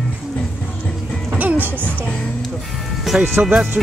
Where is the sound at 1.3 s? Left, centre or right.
Right.